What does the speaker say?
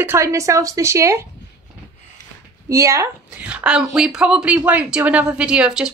The Kindness Elves this year? Yeah. We probably won't do another video of just